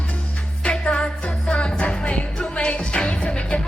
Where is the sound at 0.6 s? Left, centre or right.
Left.